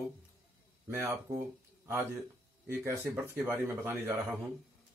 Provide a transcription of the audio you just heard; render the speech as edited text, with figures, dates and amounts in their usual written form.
मैं आपको आज एक ऐसे व्रत के बारे में बताने जा रहा हूं।